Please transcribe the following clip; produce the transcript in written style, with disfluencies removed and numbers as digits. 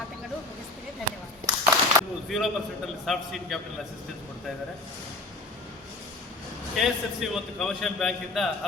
ಮಾತುಗಳು ಮುಗಿಸ್ತೀನಿ. ಧನ್ಯವಾದ. 0%ಅಲ್ಲಿ soft seed capital assistance ಕೊಡ್ತಾ ಇದ್ದಾರೆ. ಕೆಎಸ್ಎಫ್ಸಿ ಮತ್ತು ಕಮರ್ಷಿಯಲ್ ಬ್ಯಾಂಕಿಂದ.